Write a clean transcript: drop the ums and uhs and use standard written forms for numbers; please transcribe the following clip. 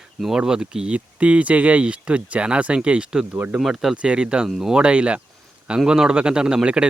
ನೋಡ್ಬೋದು, ಇತ್ತೀಚೆಗೆ ಇಷ್ಟು ಜನಸಂಖ್ಯೆ ಇಷ್ಟು ದೊಡ್ಡ ಮಟ್ಟದಲ್ಲಿ ಸೇರಿದ್ದ ನೋಡೇ ಇಲ್ಲ. ಹಂಗೂ ನೋಡ್ಬೇಕಂತಂದ್ರೆ ನಮ್ಮ ಕಡೆ.